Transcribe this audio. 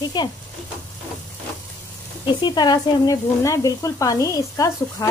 ठीक है, इसी तरह से हमने भूनना है, बिल्कुल पानी इसका सुखा